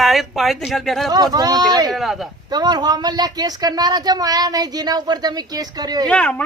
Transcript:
પાડી જ બેઠા હતા, પોત ગામમાં ભેગા કરેલા હતા. તમાર હોમલ્યા કેસ કરનારા ચમ આયા નહીં, જેના ઉપર તમે કેસ કર્યો એ? એ હમણાં.